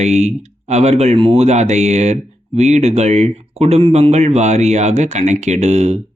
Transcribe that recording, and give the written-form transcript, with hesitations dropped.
அவர்கள் மூதாதையர் வீடுகள் குடும்பங்கள் வாரியாக கணக்கெடு.